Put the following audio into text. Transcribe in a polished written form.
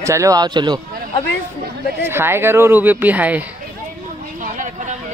चलो आओ चलो। अबे हाय करो रूबी अपी, हाय।